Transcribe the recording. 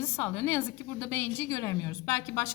Sağlıyor. Ne yazık ki burada beyinciği göremiyoruz. Belki başka